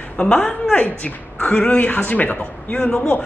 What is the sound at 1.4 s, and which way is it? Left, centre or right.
Speech, centre.